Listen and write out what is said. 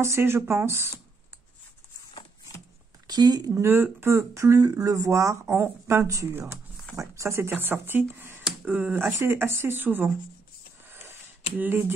Je pense, qui ne peut plus le voir en peinture. Ouais, ça c'était ressorti assez souvent. Les